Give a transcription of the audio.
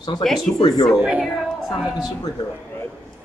Sounds like a superhero. Superhero. Sounds like a superhero. Right?